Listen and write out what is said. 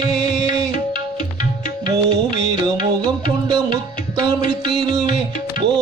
மூவிரு முகம் கொண்ட முத்தமிழ் திருவே.